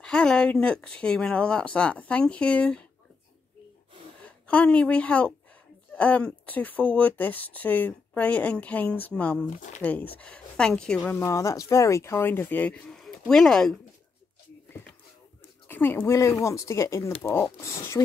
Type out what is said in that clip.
Hello, Nook Human. Oh, that's that. Thank you. Kindly re-help to forward this to Ray and Kane's mum, please. Thank you, Ramar. That's very kind of you. Willow. Come here. Willow wants to get in the box. Should we